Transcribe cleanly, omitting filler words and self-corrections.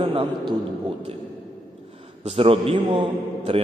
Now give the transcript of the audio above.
Нам тут бути. Зробімо три.